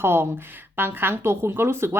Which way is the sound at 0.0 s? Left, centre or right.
Right.